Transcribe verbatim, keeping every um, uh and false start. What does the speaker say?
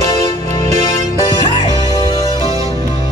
Hey!